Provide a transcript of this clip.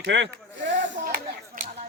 The.